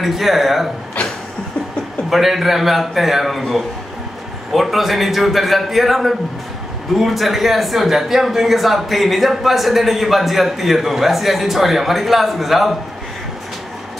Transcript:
लड़कियां है यार, बड़े ड्रामे आते हैं यार उनको। ऑटो से नीचे उतर जाती है ना, अपने दूर चल गया ऐसे हो जाती है। हम तो इनके साथ थे ही नहीं जब पैसे देने की बाजी आती है तो वैसी ऐसी छोरी हमारी क्लास में साहब।